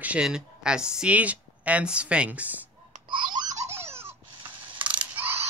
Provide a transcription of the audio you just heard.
As Siege and Sphinx.